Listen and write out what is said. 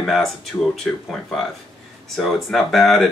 Mass of 202.5. So it's not bad. It